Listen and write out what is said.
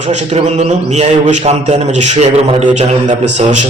नमस्कार शेतकरी बंधूंनो, मी आहे योगेश कामते आणि म्हणजे श्री ॲग्रो मराठी या चॅनलमध्ये आपले सहर्ष.